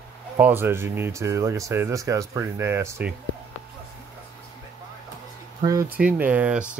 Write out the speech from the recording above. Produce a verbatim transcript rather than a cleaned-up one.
Pause as you need to. Like I say, this guy's pretty nasty. Pretty nasty.